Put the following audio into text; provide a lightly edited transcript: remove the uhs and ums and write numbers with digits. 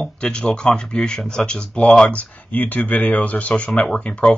Digital contributions such as blogs, YouTube videos, or social networking profiles.